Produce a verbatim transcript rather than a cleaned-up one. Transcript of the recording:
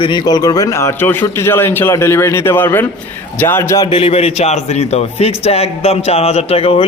নিয়ে কল করবেন। আর চৌষট্টি জেলা ইনশাল্লাহ ডেলিভারি নিতে পারবেন, যার যার ডেলিভারি চার্জ নিতে হবে। ফিক্সড একদম চার হাজার টাকা হলে।